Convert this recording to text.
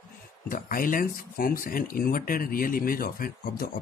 The eye lens forms an inverted real image of the